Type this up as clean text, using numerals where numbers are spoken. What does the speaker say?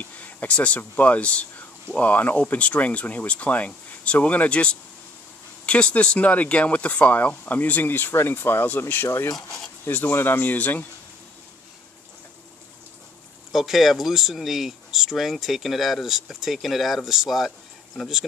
Excessive buzz on open strings when he was playing. So we're going to just kiss this nut again with the file. I'm using these fretting files. Let me show you. Here's the one that I'm using. Okay, I've loosened the string, I've taken it out of the slot, and I'm just going